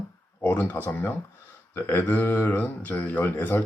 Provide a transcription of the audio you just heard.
어른 5명, 이제 애들은 이제 14살.